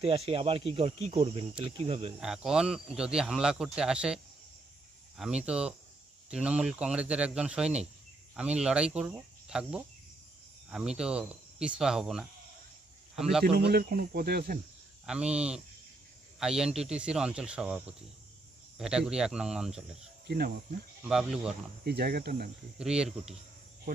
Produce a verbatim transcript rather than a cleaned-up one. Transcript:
আসে আবার কি কর- কি করবেন তাহলে কিভাবে? এখন যদি হামলা করতে আসে, আমি তো তৃণমূল কংগ্রেসের একজন সৈনিক, আমি লড়াই করব, থাকব, আমি তো পিছপা হব না। হামলা করবে। আপনি তৃণমূলের কোনো পদে আছেন? আমি আইএনটিটিইউসির অঞ্চল সভাপতি, ভেটাগুড়ি এক নং অঞ্চলের। কি নাম আপনার? বাবলু বর্মন। এই জায়গাটার নাম কি? রুইয়ের কুটি।